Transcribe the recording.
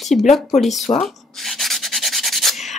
Petit bloc polissoir.